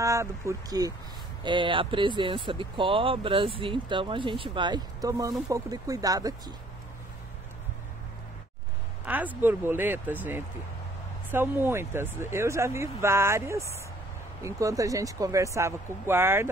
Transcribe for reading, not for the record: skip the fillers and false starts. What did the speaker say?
Porque é a presença de cobras, e então a gente vai tomando um pouco de cuidado aqui. As borboletas, gente, são muitas. Eu já vi várias enquanto a gente conversava com o guarda.